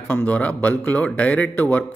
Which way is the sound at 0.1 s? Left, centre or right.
Left.